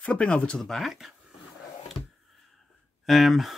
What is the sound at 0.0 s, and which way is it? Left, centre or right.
Speech, left.